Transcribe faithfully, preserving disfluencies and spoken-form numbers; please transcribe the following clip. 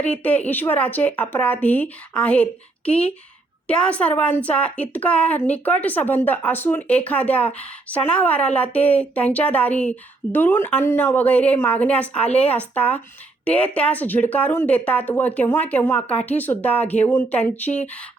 तरी ते ईश्वराचे अपराधी आहेत की त्या सर्वांचा इतका निकट संबंध असून एखाद्या सणावाराला ते त्यांच्या दारी दुरून अन्न वगैरे मागण्यास आले असता ते त्यास झिडकारून देतात व केव्हा केव्हा काठीसुद्धा घेऊन त्यांची.